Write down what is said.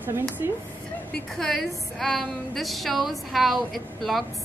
Because this shows how it blocks.